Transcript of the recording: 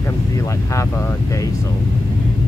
Can be like half a day, so.